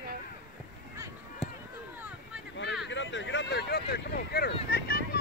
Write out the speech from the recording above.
Come on, Ava, get up there, get up there, get up there. Come on, get her.